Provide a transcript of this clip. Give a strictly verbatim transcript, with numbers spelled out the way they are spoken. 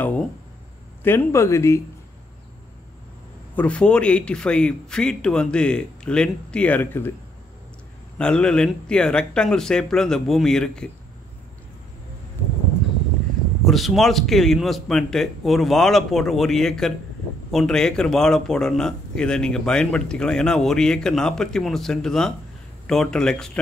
தென்பகுதி ஒரு four eighty five feet வந்து லென்த்தியாக இருக்குது. நல்ல லென்த்தியாக ரெக்டாங்கிள் ஷேப்பில் இந்த பூமி இருக்குது. ஒரு small scale investment, ஒரு வாழை போடுற ஒரு ஏக்கர் ஒன்றரை ஏக்கர் வாழை போடணுன்னா இதை நீங்கள் பயன்படுத்திக்கலாம். ஏன்னா ஒரு ஏக்கர் நாற்பத்தி மூணு சென்ட் தான் டோட்டல் எக்ஸ்டென்ட்.